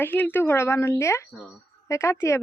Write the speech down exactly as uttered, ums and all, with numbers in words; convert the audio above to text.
শিলটো ঘৰৰ নলিয়ে কাটিয়ে।